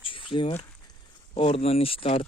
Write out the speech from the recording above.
Çiftliği var. Oradan işte artık.